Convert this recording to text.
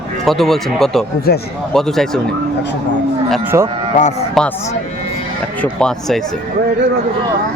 কত বলছেন? কত? 85। কত চাইছে উনি? 105। 105। 105 চাইছে।